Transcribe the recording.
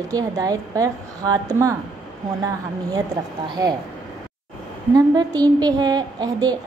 बल्कि हदायत पर ख़ात्मा होना अहमियत रखता है। नंबर 3 पे है अहद।